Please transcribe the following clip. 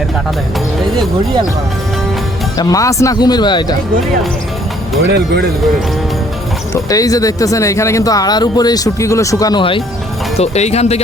মাছ না কুমির ভাই এটা? তো এই যে দেখতেছেন, এইখানে কিন্তু আড়ার উপরে এই শুটকিগুলো শুকানো হয়। তো এইখান থেকে।